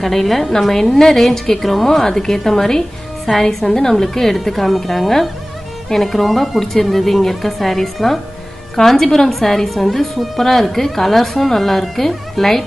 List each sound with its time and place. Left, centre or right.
0.0 s a woman's voice: centre
1.9 s a woman's voice: centre